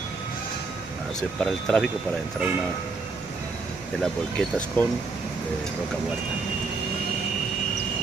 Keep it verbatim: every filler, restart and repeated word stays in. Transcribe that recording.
Hacer para el tráfico para entrar una de las volquetas con eh, roca muerta.